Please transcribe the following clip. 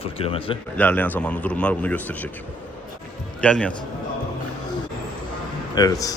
0 kilometre. İlerleyen zamanda durumlar bunu gösterecek. Gel Nihat. Evet.